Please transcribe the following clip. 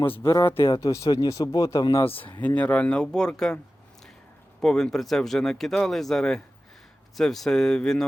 Збирати, а то сьогодні субота, в нас генеральна уборка. Повен прицеп вже накидали. Зараз це все.